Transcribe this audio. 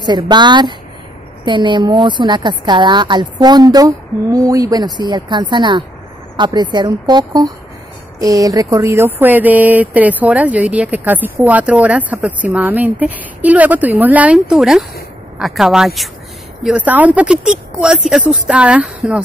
Observar, tenemos una cascada al fondo, muy bueno, si alcanzan a apreciar un poco. El recorrido fue de 3 horas, yo diría que casi 4 horas aproximadamente. Y luego tuvimos la aventura a caballo. Yo estaba un poquitico así asustada, no.